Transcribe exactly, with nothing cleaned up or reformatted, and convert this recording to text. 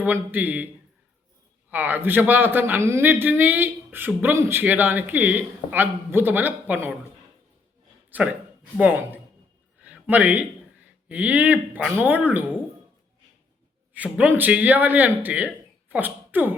వంటి ఆ విష పదార్థాన్ని అన్నిటినీ శుభ్రం చేయడానికి అద్భుతమైన పనోళ్ళు. సరే, బాగుంది. మరి ఈ పనోళ్ళు శుభ్రం చెయ్యాలి అంటే ఫస్ట్.